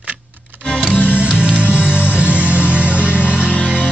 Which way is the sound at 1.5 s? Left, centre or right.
Left.